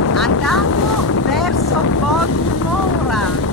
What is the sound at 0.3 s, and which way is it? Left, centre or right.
Boat, left.